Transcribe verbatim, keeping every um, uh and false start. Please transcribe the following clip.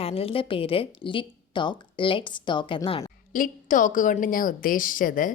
ചാനലിന്റെ പേര് Litt talk let's talk എന്നാണ്. ലിറ്റ് ടോക്ക് കൊണ്ട് ഞാൻ ഉദ്ദേശിച്ചത്.